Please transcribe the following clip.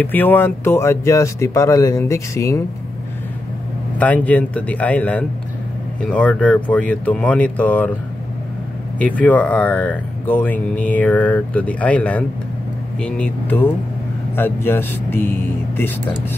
If you want to adjust the parallel indexing tangent to the island, in order for you to monitor if you are going nearer to the island, you need to adjust the distance.